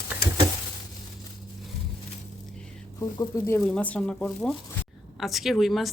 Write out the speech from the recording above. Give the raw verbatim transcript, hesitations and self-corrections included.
ফুলকপি দিয়ে রুই মাছ রান্না করব আজকে। রুই মাছ।